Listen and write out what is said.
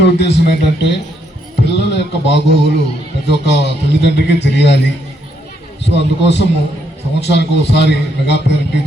ఉద్దేశం ఏంటంటే పిల్లల యొక్క బాగోగులు ప్రతి ఒక్క తల్లిదండ్రికి తెలియాలి. సో అందుకోసము సంవత్సరానికి ఒకసారి మెగా పేరెంట్.